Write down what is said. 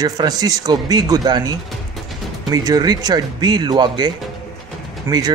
Francisco B. Gudani, Major Richard B. Luage, Major